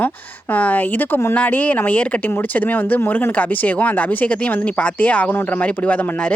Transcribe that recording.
இதுக்கு முன்னாடி நம்ம ஏர் கட்டி முடிச்சதுமே வந்து முருகனுக்கு அபிஷேகம், அந்த அபிஷேகத்தையும் வந்து நீ பார்த்தே ஆகணுன்ற மாதிரி பிடிவாதம் பண்ணார்.